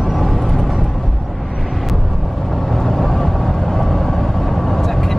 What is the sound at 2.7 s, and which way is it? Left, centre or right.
Vehicle, centre.